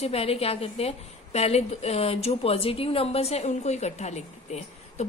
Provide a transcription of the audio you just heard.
पहले क्या करते हैं, पहले जो पॉजिटिव नंबर्स हैं उनको इकट्ठा लिख देते हैं। तो।